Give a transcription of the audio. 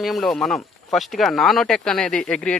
సమయంలో మనం ఫస్ట్గా నానోటెక్ అనేది అగ్రి.